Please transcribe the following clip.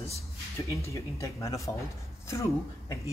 To enter your intake manifold through an